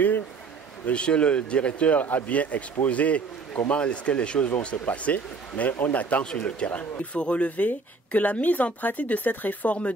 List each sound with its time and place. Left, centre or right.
0.8 s speech: left